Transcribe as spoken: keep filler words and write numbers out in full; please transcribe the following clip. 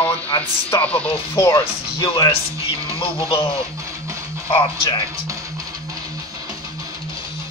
Unstoppable force, U S immovable object.